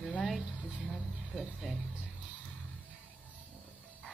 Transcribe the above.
The light is not perfect.